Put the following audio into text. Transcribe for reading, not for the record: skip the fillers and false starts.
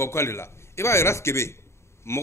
Tubabukan de la. I b'a ye Ras Kebe.